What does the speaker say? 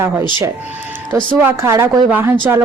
હોય છે. તો શું આ ખાડા કોઈ વાહન ચાલક